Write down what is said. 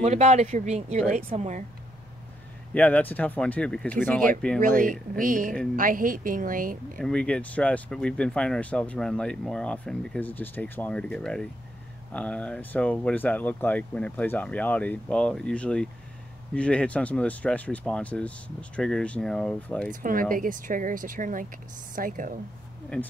What about if you're late somewhere? Yeah, that's a tough one too, because we don't like being late. I hate being late. And we get stressed, but we've been finding ourselves running late more often because it just takes longer to get ready. So what does that look like when it plays out in reality? Well, it usually hits on some of those stress responses, those triggers, you know, of like, it's one of my biggest triggers to turn like psycho. And